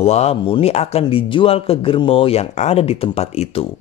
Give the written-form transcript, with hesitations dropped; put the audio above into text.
Bahwa Muni akan dijual ke Germo yang ada di tempat itu.